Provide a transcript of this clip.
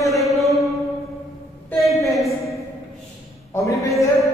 Right now? 10 pens. How many pens there?